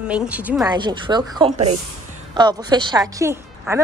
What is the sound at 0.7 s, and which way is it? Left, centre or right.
A woman's voice, centre.